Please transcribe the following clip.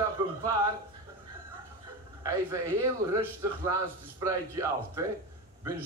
Op een paard. Even heel rustig langs de spreidje af, hè. Ben.